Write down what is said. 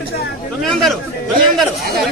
900, 900.